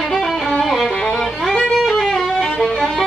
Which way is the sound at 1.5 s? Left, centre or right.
Centre.